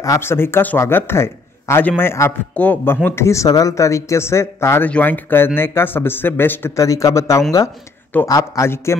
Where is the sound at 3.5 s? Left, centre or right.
Left.